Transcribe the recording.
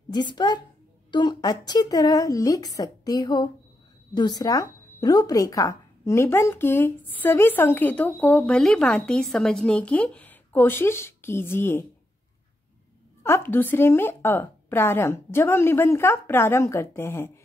जिस पर तुम अच्छी तरह लिख सकते हो। दूसरा, रूपरेखा। निबंध के सभी संकेतों को भली भांति समझने की कोशिश कीजिए। अब दूसरे में अ, प्रारंभ। जब हम निबंध का प्रारंभ करते हैं।